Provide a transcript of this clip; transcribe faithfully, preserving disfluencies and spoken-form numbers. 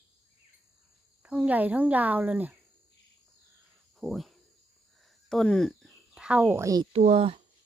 ทั้งใหญ่ทั้งยาวเลยเนี่ย โอ้ย ต้นเท่าไอตัว